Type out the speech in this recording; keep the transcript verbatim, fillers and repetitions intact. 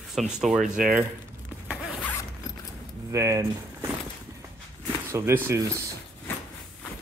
Some storage there. Then, so this is